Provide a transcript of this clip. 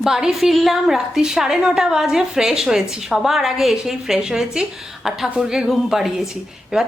বাড়ি ফিরলাম রাত্রি 9:30 বাজে, ফ্রেশ হয়েছি, সবার আগে এসেই ফ্রেশ হয়েছি আর ঠাকুরকে ঘুম পাড়িয়েছি। এবার